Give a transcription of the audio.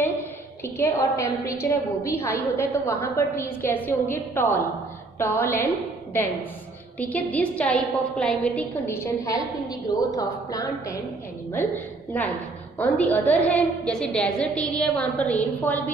ठीक है, और टेम्परेचर है वो भी हाई होता है, तो वहां पर ट्रीज कैसे होंगे? Tall, tall and dense. ठीक है, this type of climatic condition help in the growth of plant and animal life. On the other hand, जैसे डेजर्ट एरिया है वहां पर रेनफॉल भी